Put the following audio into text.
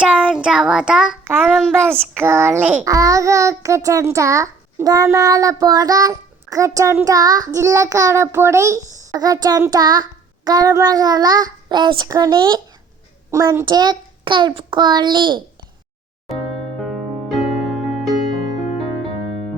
చెంచా కారం వేసుకోవాలి. అలాగే ఒక చెంచా ధనియాల పౌడర్, ఒక చెంచా జీలకర్ర పొడి, ఒక చెంచా గరం మసాలా వేసుకొని మంచిగా కలుపుకోవాలి.